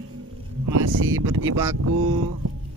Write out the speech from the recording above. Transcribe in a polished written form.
Masih berjibaku.